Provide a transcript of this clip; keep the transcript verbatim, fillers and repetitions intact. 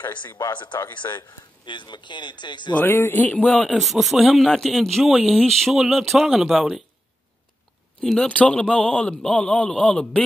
K C Boxing Talk. He said, is McKinney, Texas? Well, he, he, well, if, for him not to enjoy it, he sure loved talking about it. He loved talking about all the all all all the big.